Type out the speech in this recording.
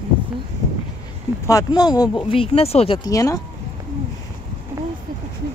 फातिमा, वो वीकनेस हो जाती है ना।